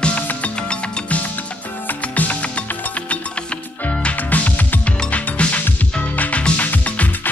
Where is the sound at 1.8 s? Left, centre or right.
Left.